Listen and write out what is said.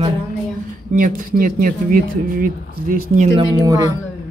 Нет, нет, нет, вид здесь не на море.